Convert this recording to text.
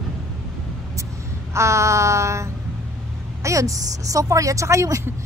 Ayun, so far, at saka yung